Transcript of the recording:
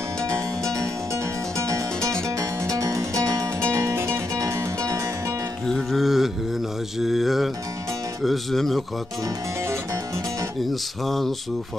Gürühü Naciye özümü kattım. İnsan su.